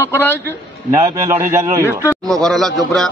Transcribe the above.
କରାହେଇଛି। ନ୍ୟାୟ ପାଇଁ ଲଢ଼େଇ ଜାରି ରହିବ। ମୋ ଘର ହେଲା ଜୋବ୍ରା।